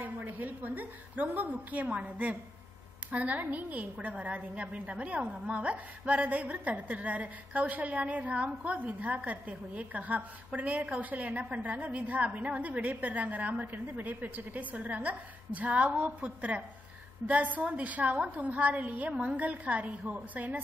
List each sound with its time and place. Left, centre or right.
0.0 s a woman's voice: right